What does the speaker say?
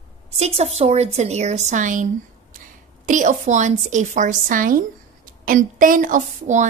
Six of Swords, an air sign. Three of Wands, a fire sign. And Ten of Wands,